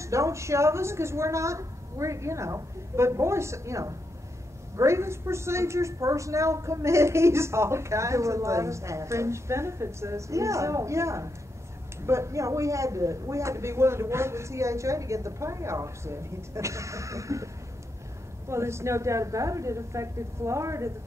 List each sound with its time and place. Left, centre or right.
0.0 s a woman's voice: right
18.5 s a woman's voice: right